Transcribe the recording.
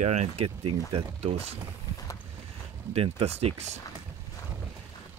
Aren't getting those Dentastix.